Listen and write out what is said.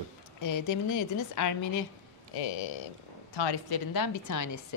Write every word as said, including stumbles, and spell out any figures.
E, demin ne dediniz? Ermeni e, tariflerinden bir tanesi.